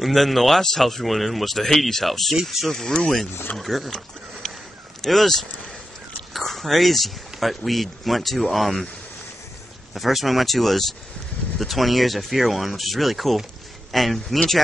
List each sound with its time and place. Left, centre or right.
0.0 s speech: centre
2.7 s speech: centre
3.5 s speech: centre
5.0 s speech: centre
9.9 s speech: centre